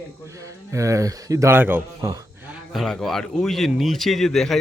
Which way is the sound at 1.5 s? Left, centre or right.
Right.